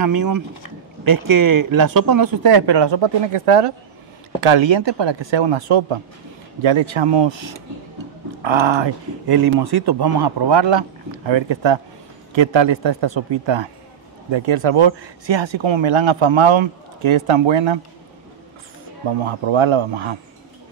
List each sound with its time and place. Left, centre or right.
0.0 s speech: right
14.3 s speech: right
19.0 s speech: right